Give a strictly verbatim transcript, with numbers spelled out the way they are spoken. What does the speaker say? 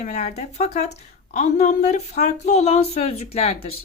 Kelimelerde fakat anlamları farklı olan sözcüklerdir.